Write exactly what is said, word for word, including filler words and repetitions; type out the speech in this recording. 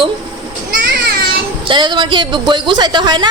তাহলে তোমার কি বই গুছাইতে হয় না?